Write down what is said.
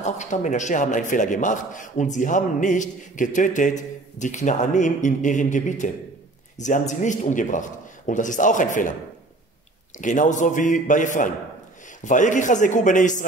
Auch Stamm Menashe haben einen Fehler gemacht und sie haben nicht getötet die Knaanim in ihren Gebieten. Sie haben sie nicht umgebracht. Und das ist auch ein Fehler. Genauso wie bei Ephraim.